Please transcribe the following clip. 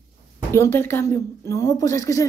¿Y dónde está el cambio? No, pues es que se